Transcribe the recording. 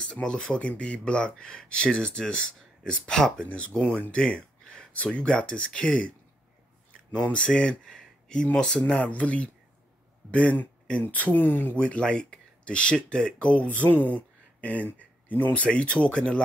The motherfucking B Block shit is just, is popping, it's going down. So you got this kid, you know what I'm saying? He must have not really been in tune with like the shit that goes on, and you know what I'm saying? He talking a lot.